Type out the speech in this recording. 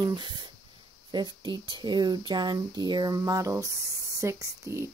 52 John Deere Model 60.